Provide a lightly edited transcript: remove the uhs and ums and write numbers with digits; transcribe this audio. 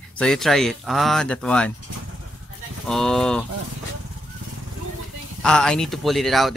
So you try it. Ah, that one. Oh. Ah, I need to pull it out.